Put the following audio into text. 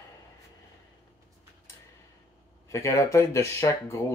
Fait qu'à la tête de chaque gros